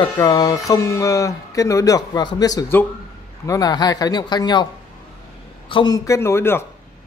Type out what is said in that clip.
Không kết nối được và không biết sử dụng nó là hai khái niệm khác nhau. Không kết nối được.